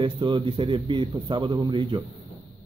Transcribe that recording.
Di Serie B sabato pomeriggio.